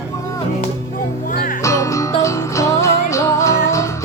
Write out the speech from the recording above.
คงต้องขอลอง